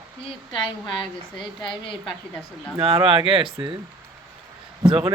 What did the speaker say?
ঠিক টাইম হয়ে গেছে, এই টাইমে এই পাখিটা চলে না, আরো আগে আসছে যখন।